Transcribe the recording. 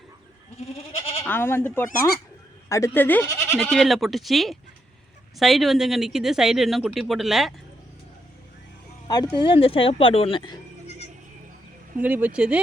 அவன் வந்து போட்டான். அடுத்தது நெத்தி வெள்ளை போட்டுச்சு. சைடு வந்து இங்கே நிற்கிது, சைடு இன்னும் குட்டி போடலை. அடுத்தது அந்த சிகப்பாடு ஒன்று இங்கடி போச்சது.